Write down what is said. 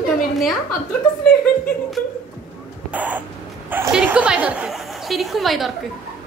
വരുന്നയാ അത്രക്ക് സ്നേഹം. ശരിക്കും വായി തുറക്ക്, ശരിക്കും വായി തുറക്ക്.